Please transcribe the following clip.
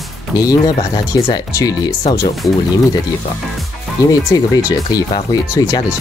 你应该把它贴在距离扫帚5厘米的地方，因为这个位置可以发挥最佳的效。